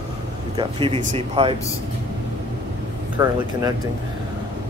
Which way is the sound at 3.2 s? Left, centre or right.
Centre.